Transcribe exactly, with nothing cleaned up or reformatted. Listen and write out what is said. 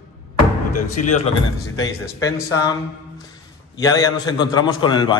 Utensilios, lo que necesitéis, despensa. Y ahora ya nos encontramos con el baño.